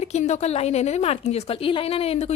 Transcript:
కింద ఒక లైన్ అనేది మార్కింగ్ చేసుకోవాలి. ఈ లైన్ అనేది ఎందుకు?